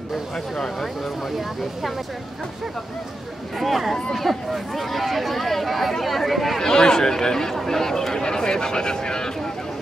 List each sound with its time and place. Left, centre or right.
0.6 s speech: centre
3.5 s speech: centre
6.6 s speech: centre